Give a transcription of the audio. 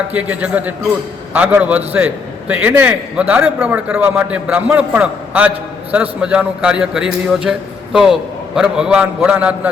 રાખીએ કે જગત એટલું આગળ વધશે. તો એને વધારે પ્રબળ કરવા માટે બ્રાહ્મણ પણ આજ સરસ મજાનું કાર્ય કરી રહ્યો છે. તો ભગવાન ભોળાનાથના.